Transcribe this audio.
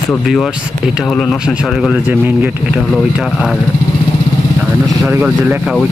So viewers, এটা হলো নরসিংদী সরকারি কলেজের যে মেইন গেট, এটা হলো ওইটা। আর নরসিংদী সরকারি কলেজ যে লেখা।